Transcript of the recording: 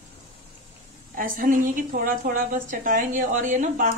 ऐसा नहीं है कि थोड़ा थोड़ा बस चटाएंगे और ये ना बाहर।